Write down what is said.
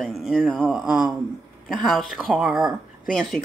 You know, a house, car, fancy.